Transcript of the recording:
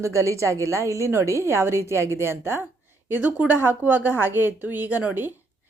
ಗಲೀಜಾಗಿಲ್ಲ. ಇಲ್ಲಿ ನೋಡಿ ಯಾವ ರೀತಿಯಾಗಿದೆ ಅಂತ. ಇದು ಕೂಡ ಹಾಕುವಾಗ ಹಾಗೇ ಇತ್ತು, ಈಗ ನೋಡಿ.